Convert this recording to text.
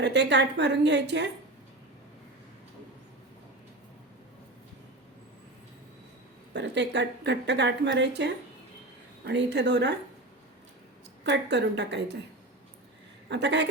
परत एक गाठ मारून घ्यायची आहे. परत एक घट्ट गाठ मारायची आहे आणि इथे दोरा कट करून टाकायचा आहे. आता काय